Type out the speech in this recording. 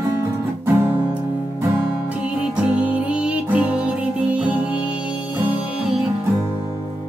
Tiri tiri tiri di.